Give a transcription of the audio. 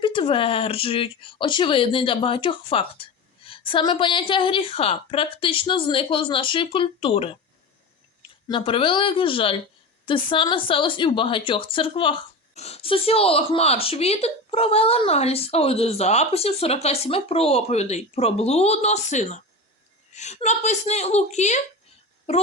Підтверджують очевидний для багатьох факт. Саме поняття гріха практично зникло з нашої культури. На превеликий жаль, те саме сталося і в багатьох церквах. Соціолог Марш Вітен провел аналіз аудіозаписів 47 проповідей про блудного сина. Написаний Луки.